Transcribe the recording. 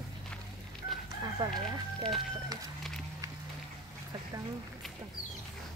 Ah, por allá, por allá. Faltan.